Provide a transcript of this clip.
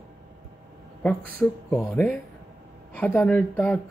박스권의 하단을 딱.